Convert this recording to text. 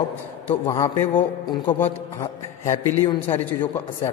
तो वहाँ पे वो उनको बहुत हैप्पीली उन सारी चीज़ों को एक्सेप्ट।